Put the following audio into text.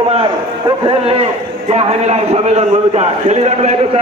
कुमार पोखरेलले त्यहाँ हामीलाई संयोजन भूमिका खेलिरहनु भएको छ।